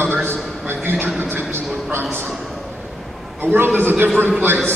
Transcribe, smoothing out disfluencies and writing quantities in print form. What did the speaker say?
Others, my future continues to look promising. The world is a different place.